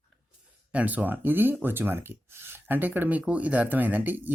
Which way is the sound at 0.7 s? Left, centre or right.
Centre.